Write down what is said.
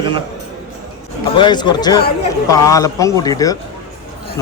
അപ്പോൾ guys, കുറച്ച് പാലപ്പം കൂട്ടിയിട്ട്.